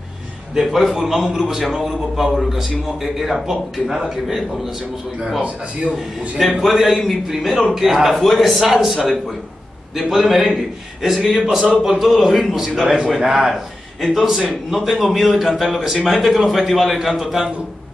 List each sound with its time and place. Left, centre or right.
0.6 s a man's voice: centre
6.4 s a man's voice: centre